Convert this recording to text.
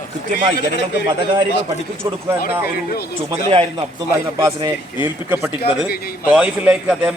കൃത്യമായി ജനങ്ങൾക്ക് മതകാര്യങ്ങൾ പഠിപ്പിച്ചു കൊടുക്കുക എന്ന ഒരു ചുമതലയായിരുന്നു അബ്ദുല്ലാഹിബ്നു അബ്ബാസിനെ ഏൽപ്പിക്കപ്പെട്ടിരുന്നത്. ത്വായിഫിലേക്ക് അദ്ദേഹം